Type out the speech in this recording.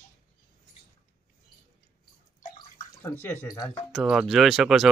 તો આપ જોઈ શકો છો.